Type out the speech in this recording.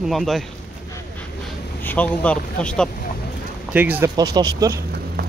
Мынандай шагылдарды таштап, тегиздеп башташыптыр.